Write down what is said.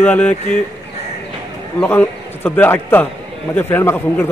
जालें की लोकांक सद्या आयकता, म्हाजे फ्रेंड म्हाका फोन करता.